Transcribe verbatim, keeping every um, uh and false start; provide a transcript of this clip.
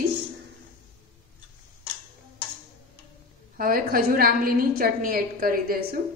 હવે ખજૂર આંબલીની ચટણી એડ કરી દઈશું.